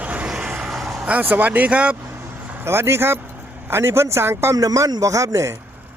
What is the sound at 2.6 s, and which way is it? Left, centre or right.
Speech, right.